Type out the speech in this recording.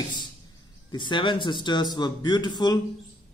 The seven sisters were beautiful.